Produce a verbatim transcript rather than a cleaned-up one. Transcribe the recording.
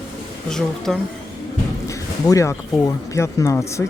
Жовта. Буряк по п'ятнадцять.